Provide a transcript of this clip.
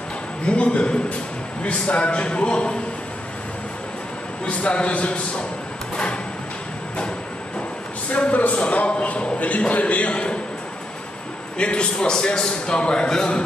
Muda do estado de pronto para o estado de execução. O sistema operacional, pessoal, ele implementa entre os processos que estão aguardando.